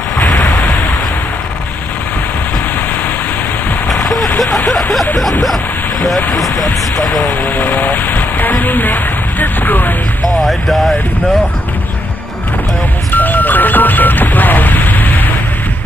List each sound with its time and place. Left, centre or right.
0.2 s a sound: left
3.9 s vehicle: centre
5.1 s speech: centre
7.4 s speech: left
10.3 s speech: centre
13.1 s a sound: left